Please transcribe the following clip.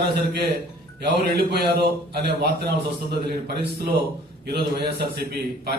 సరికి ఎవరు వెళ్లిపోయారో అనే వార్త రావాల్సి వస్తుందో తెలియని పరిస్థితిలో ఈరోజు వైఎస్ఆర్సీపీ పార్టీ.